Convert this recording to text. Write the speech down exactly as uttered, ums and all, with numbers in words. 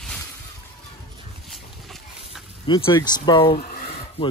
And it takes about, what,